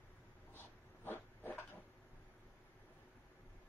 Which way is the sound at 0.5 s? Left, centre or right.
Left.